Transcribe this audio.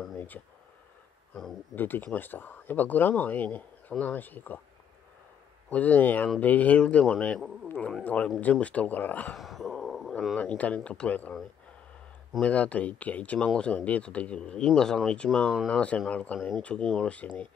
ね、一応、出てきました。やっぱグラマーはいいね。そんな話いいか。これでね、デリヘルでもね、俺全部知っとるから、インターネットプロやからね。梅田あたり行きゃ1万5千円デートできる。今その1万7千のある金に貯金下ろしてね。